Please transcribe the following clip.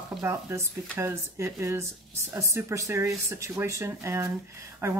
About this because it is a super serious situation, and I